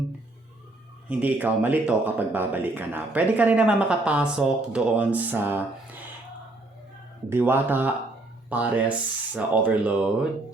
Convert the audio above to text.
Hindi ikaw malito kapag babalik ka na. Pwede ka rin naman makapasok doon sa Diwata Pares Overload.